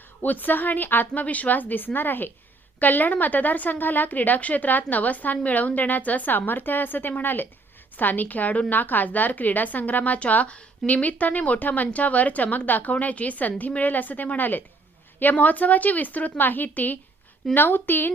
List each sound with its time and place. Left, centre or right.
0.2 s a woman's voice: left
1.2 s a woman's voice: left